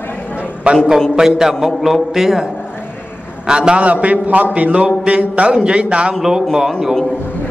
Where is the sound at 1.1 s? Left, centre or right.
Centre.